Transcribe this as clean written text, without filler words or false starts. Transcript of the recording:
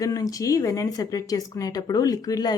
నుంచి వెన్నని సెపరేట్ చేసుకునేటప్పుడు లిక్విడ్లా.